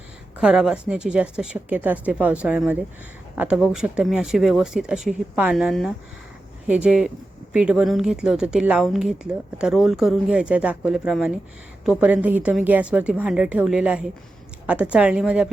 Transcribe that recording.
खराब असण्याची जास्त शक्यता असते पावसाळ्यामध्ये. आता बघू शकता मी अशी व्यवस्थित अशी ही पानांना हे जे पीठ बनवून घेतलं होतं ते लावून घेतलं. आता रोल करून घ्यायचं आहे दाखवल्याप्रमाणे. तोपर्यंत इथं मी गॅसवरती भांडं ठेवलेलं आहे. आता चाळणीमध्ये आपल्याला.